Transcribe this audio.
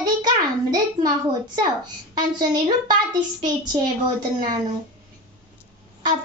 Ka Amrit Mahotsav. And so నేను participate చేయబోతున్నాను.